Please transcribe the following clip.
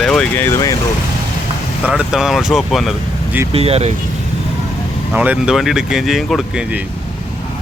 പോയി കഴിഞ്ഞാൽ ഇത് മെയിൻ റോഡ്. ഇത്ര അടുത്താണ് നമ്മുടെ ഷോപ്പ് വന്നത്, GP garage. നമ്മൾ എന്ത് വണ്ടി എടുക്കുകയും ചെയ്യും, കൊടുക്കുകയും ചെയ്യും.